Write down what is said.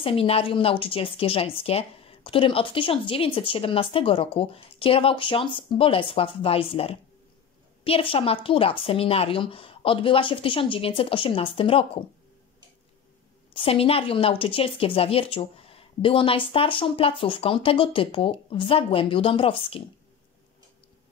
Seminarium Nauczycielskie Żeńskie, którym od 1917 roku kierował ksiądz Bolesław Weisler. Pierwsza matura w seminarium odbyła się w 1918 roku. Seminarium Nauczycielskie w Zawierciu było najstarszą placówką tego typu w Zagłębiu Dąbrowskim.